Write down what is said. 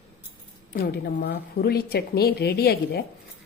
ನೋಡಿ, ನಮ್ಮ ಹುರುಳಿ ಚಟ್ನಿ ರೆಡಿಯಾಗಿದೆ.